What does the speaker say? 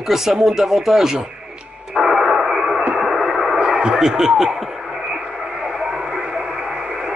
Que ça monte davantage.